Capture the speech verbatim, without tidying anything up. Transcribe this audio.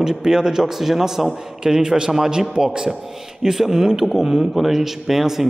De perda de oxigenação, que a gente vai chamar de hipóxia. Isso é muito comum quando a gente pensa em